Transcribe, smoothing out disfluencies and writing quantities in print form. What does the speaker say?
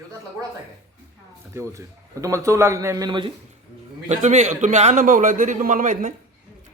तसला गुळाचा आहे काय? तेव्हाच आहे. पण तुम्हाला चव लागली नाही मेन म्हणजे. तुम्ही अनुभवलाय तरी तुम्हाला माहित नाही.